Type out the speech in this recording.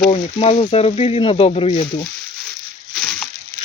Любовник, мало заробили на добру їду.